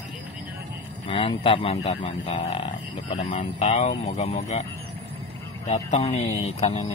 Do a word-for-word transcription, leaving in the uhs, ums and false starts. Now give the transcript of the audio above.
Mantap, mantap, mantap. Udah pada mantau, moga-moga datang nih ikannya nih.